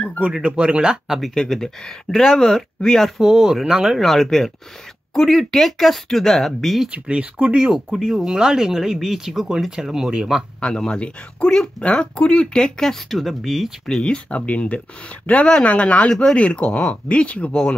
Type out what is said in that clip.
கூட்டிகிட்டு போகிறீங்களா அப்படி கேட்குது. Driver, we are four, நாங்கள் நாலு பேர். Could you take us to the beach please? Could you உங்களால் எங்களை பீச்சுக்கு கொண்டு செல்ல முடியுமா? அந்த மாதிரி. Could you take us to the beach please அப்படின்து. Driver, நாங்கள் நாலு பேர் இருக்கோம், பீச்சுக்கு போகணும்.